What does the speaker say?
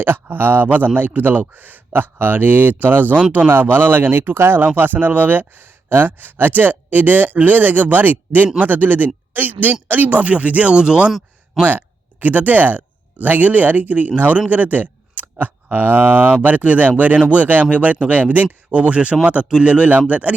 আহা বাজার না, একটু দাঁড়াও। আহা রে, তোরা যন্ত্রণা ভালো লাগে না, একটু কায়ালাম পার্সোনাল ভাবে। হ্যাঁ আচ্ছা, এটা লয়ে যায় বাড়ি দিন, মাথা তুলে দিন, এই দিন। আরে বাপরে বাপরে, যে ওজন মায়া কিতাতে যাই গেলে আরে কি নাহরিন করেতে। আহা, বাড়িতে লয়ে যাই, বাইরে না বয়ে কায়াম হয়ে বাড়িতে কায়াম দিন। অবশেষে মাথা তুললে লইলাম। আরে।